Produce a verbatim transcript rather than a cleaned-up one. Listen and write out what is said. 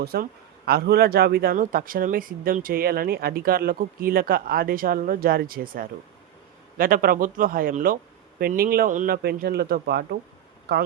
కోసం అర్హుల జాబితాను తక్షణమే సిద్ధం చేయాలని అధికారులకు కీలక ఆదేశాలను జారీ చేశారు. గత ప్రభుత్వ హయాంలో పెండింగ్లో ఉన్న పెన్షన్లతో పాటు.